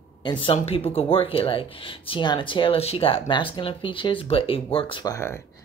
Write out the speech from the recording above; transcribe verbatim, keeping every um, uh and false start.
And some people could work it. Like Teyana Taylor, she got masculine features, but it works for her.